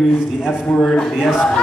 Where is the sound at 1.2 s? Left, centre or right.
Centre.